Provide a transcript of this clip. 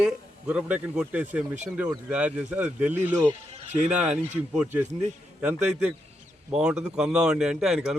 గుర్రపుడెక్కని కొట్టేసే మిషనరీ ఒకటి తయారు చేసి అది ఢిల్లీలో చైనా నుంచి ఇంపోర్ట్ చేసింది. ఎంతైతే బాగుంటుంది కొందామండి అంటే ఆయనకు.